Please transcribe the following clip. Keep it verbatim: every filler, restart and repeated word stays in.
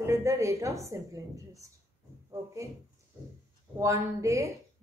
The rate of simple interest. Okay, one day.